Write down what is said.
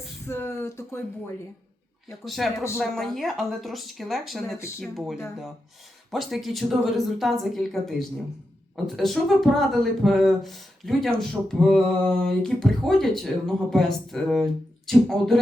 З такої болі. Якось Ще проблема легше, так. є, але трошечки легше, не Легше, такі болі. да. Да. Бачите, який чудовий результат за кілька тижнів. От що ви порадили б людям, які приходять в Ногабест, чи, о, до